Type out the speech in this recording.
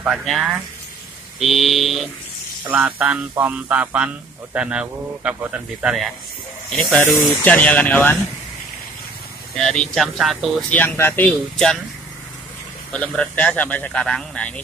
Tepatnya di selatan Pom Tapan Udanawu, Kabupaten Blitar ya. Ini baru hujan ya kan kawan. Dari jam 1 siang tadi hujan belum reda sampai sekarang. Nah, ini